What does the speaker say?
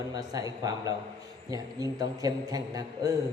มาใส่ความเราเนี่ยยิ่งต้องเข้มแข็งนัก